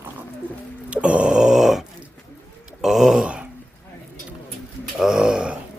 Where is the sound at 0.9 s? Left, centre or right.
Right.